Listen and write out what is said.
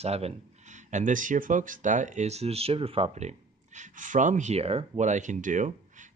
7. And this here, folks, that is the distributive property. From here, what I can do